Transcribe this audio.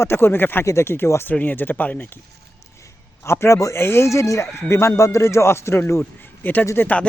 কর্মীকে ফাঁকি দেখি কেউ অস্ত্র নিয়ে যেতে পারে নাকি? আপনারা এই যে বিমানবন্দরের যে অস্ত্র লুট, এটা যদি তাদের